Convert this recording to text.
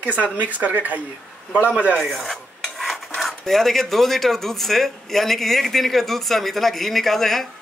के साथ मिक्स करके खाइए, बड़ा मज़ा आएगा आपको। तो यहाँ देखिए 2 लीटर दूध से, यानी कि एक दिन के दूध से हम इतना घी निकाले हैं।